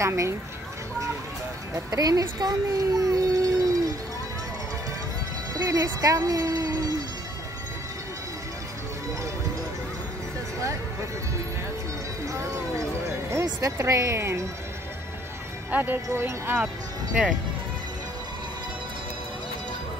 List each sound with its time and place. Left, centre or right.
0.0 s speech: right
1.9 s a child's voice: right
5.5 s speech: right
10.6 s a sound: right
12.3 s a sound: right
13.3 s speech: right
15.7 s speech: right